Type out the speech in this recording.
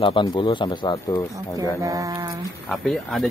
80 sampai 100 harganya. Bang. Tapi ada